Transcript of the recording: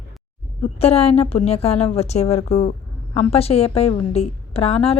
ఉత్తరాయణ పుణ్యకాలం వచ్చే వరకు అంపశయ్యపై ఉండి ప్రాణాలు.